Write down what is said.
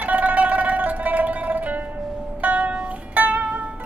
(no speech)